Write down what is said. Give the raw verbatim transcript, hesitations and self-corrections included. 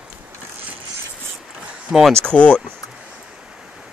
Mine's caught.